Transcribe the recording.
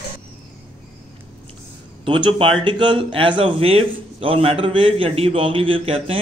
तो बच्चों, particle as a wave और मैटर वेव या de Broglie wave कहते हैं।